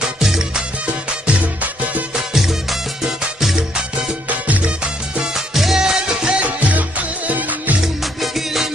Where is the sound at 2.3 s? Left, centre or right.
Centre.